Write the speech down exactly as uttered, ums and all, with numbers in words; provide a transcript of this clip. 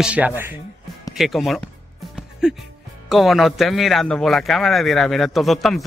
Sea, que como no, como no estén mirando por la cámara dirá: mira, estos dos están.